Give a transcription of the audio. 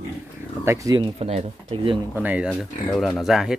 Tách riêng phần này thôi, tách riêng những con này ra, đâu là nó ra hết.